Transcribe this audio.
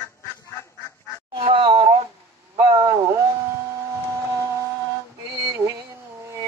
ربهم بهم.